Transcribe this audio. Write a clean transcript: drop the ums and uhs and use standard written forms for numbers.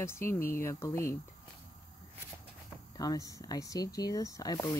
Have seen me, you have believed. Thomas, I see Jesus, I believe.